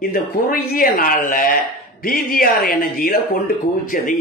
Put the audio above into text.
இந்த குறுகிய நாளில் பிஜிஆர் எனர்ஜியில கொண்டு குவிச்சது.